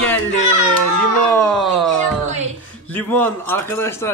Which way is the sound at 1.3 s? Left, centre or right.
Centre.